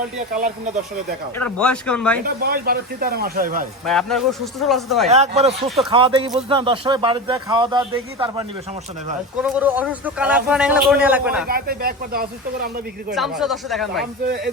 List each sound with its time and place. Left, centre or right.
0.3 s speech: centre
1.4 s a man's voice: centre
2.2 s speech: right
3.8 s a man's voice: centre
5.0 s a man's voice: centre
5.6 s a man's voice: centre
5.9 s a man's voice: centre
11.4 s speech: right
13.1 s a man's voice: centre
14.0 s speech: right